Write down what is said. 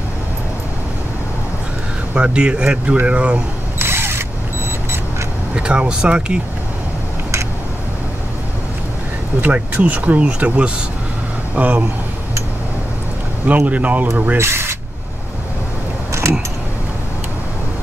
But I had to do that the Kawasaki. It was like two screws that was longer than all of the rest.